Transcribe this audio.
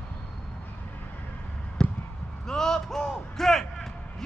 Stop!